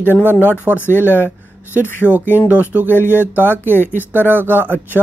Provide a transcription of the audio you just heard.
जानवर not for sale है, सिर्फ शौकीन दोस्तों के लिए, ताकि इस तरह का अच्छा।